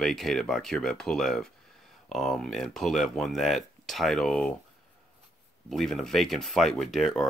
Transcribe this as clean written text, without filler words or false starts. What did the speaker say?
Vacated by Kubrat Pulev. And Pulev won that title, leaving a vacant fight with Derek, or